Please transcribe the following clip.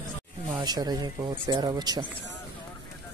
माशाअल्लाह ये बहुत प्यारा बच्चा।